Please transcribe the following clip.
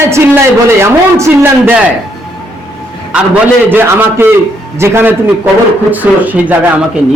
চিল্লায় বলে, এমন চিল্লান দেয় আর বলে যে আমাকে যেখানে তুমি কবর খুঁজছো সেই জায়গায় আমাকে নিয়ে।